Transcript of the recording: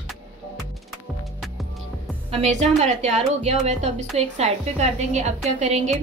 अमेज़ा हमारा तैयार हो गया हुआ है, तो अब इसको एक साइड पे कर देंगे। अब क्या करेंगे,